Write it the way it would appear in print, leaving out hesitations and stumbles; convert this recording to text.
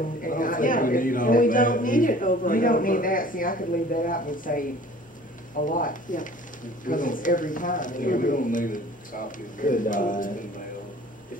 And I don't think we need all that. And we don't need it over and You don't need over. that. See, I could leave that out and save a lot. Yeah. Because it's every time. Yeah, we don't need a copy of everybody that's been mailed.